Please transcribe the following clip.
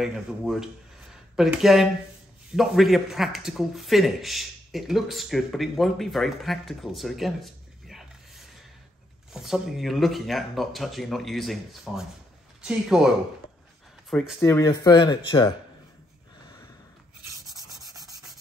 Of the wood. But again, not really a practical finish. It looks good, but it won't be very practical. So again, it's on something you're looking at and not touching, not using, it's fine. Teak oil for exterior furniture.